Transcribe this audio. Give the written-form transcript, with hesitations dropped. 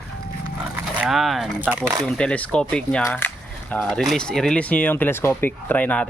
Ayan. Tapos yung telescopic niya, i-release niyo yung telescopic, try natin.